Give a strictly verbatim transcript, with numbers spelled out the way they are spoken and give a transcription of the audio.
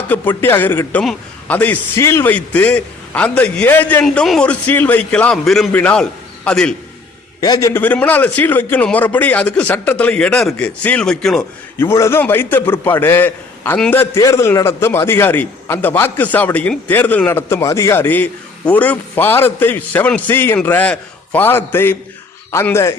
பெட்டியாக இருக்கட்டும், அதை சீல் வைத்து அந்த ஏஜென்ட்டும் ஒரு சீல் வைக்கலாம் விரும்பினால். அதில் ஏஜென்ட் விரும்பினால் சீல் வைக்கணும். முறைப்படி அதுக்கு சட்டத்தில் இடம் இருக்கு, சீல் வைக்கணும். இவ்வளவுதான் வைத்த பிற்பாடு அந்த தேர்தல் நடத்தும் அதிகாரி, அந்த வாக்கு சாவடியின் தேர்தல் நடத்தும் அதிகாரி ஒரு ஃபாரத்தை, செவன் சி என்ற ஃபாரத்தை அந்த.